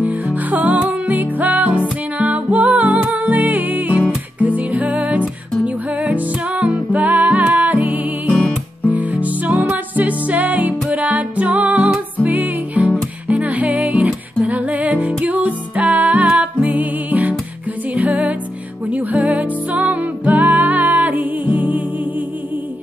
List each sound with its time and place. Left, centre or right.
0.5 s music: right